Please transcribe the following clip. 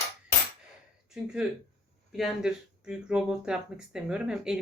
Çünkü blender büyük robotta yapmak istemiyorum. Hem elim